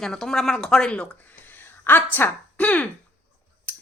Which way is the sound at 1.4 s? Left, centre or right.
Left.